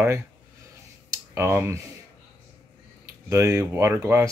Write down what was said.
The water glass.